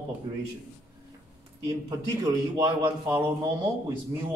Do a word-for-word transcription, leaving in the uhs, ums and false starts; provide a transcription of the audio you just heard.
Population. In particularly, Y one follow normal with mu.